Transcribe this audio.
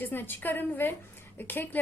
Çıkarın ve kekle.